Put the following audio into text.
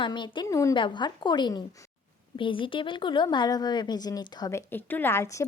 আমি এতে নুন ব্যবহার করিনি। ভেজিটেবলগুলো ভালোভাবে ভেজে নিতে হবে, একটু লালচে।